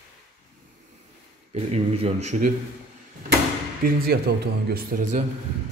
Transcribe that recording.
Belə ümumi görünüşüdür. Birinci yataq otağını göstərəcəm.